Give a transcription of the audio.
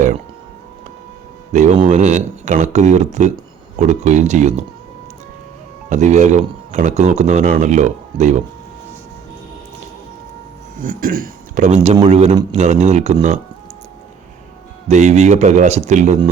ദൈവം അവന് കണക്ക് തീർത്ത് കൊടുക്കുകയും ചെയ്യുന്നു. അതിവേഗം കണക്ക് നോക്കുന്നവനാണല്ലോ ദൈവം. പ്രപഞ്ചം മുഴുവനും നിറഞ്ഞു നിൽക്കുന്ന ദൈവിക പ്രകാശത്തിൽ നിന്ന്.